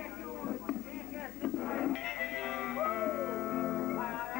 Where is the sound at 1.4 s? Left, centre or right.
Centre.